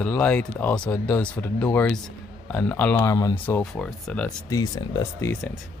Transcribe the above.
The light, it also does for the doors and alarm and so forth. So that's decent, that's decent.